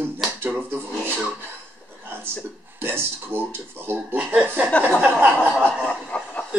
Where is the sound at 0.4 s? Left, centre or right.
Right.